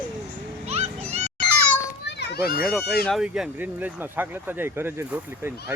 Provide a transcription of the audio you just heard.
તો ભાઈ, મેળો કરીને આવી ગયા, ગ્રીન વિલેજમાં શાક લેતા જાય, ઘરે જઈને રોટલી કરીને ખાઈ.